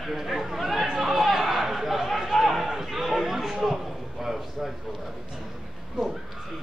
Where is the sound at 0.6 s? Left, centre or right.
Centre.